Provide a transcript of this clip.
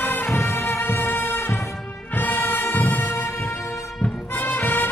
(no speech)